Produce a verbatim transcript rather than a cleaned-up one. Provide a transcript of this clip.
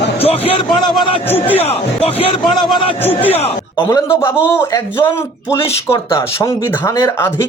চোখের পাড়া বাড়া চুটিয়া, চোখের পাড়া বাড়া চুটিয়া। অমলেন্দু বাবু একজন পুলিশ কর্তা, সংবিধানের আধিক।